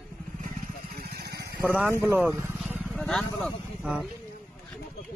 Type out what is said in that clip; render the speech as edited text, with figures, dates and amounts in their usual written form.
प्रधान blog. प्रधान block. हाँ।